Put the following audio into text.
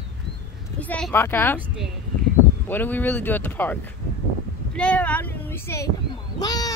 We say Maka, what do we really do at the park? Play around and we say,